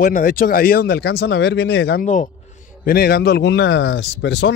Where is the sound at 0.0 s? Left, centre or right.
Left.